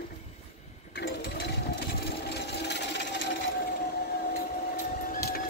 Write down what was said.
(no speech)